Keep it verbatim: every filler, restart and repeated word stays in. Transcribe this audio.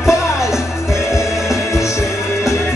Paz.